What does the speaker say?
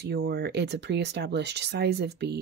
It's a pre-established size of bead.